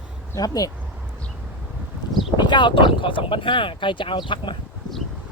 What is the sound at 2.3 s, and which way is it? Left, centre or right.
Speech, left.